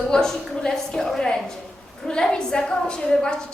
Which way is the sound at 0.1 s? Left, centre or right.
Centre.